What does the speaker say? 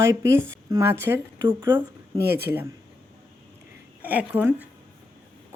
9 piece মাছের টুকরো নিয়েছিলাম। এখন।